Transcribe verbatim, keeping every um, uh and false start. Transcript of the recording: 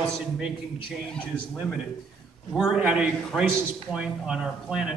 In making change is limited. We're at a crisis point on our planet.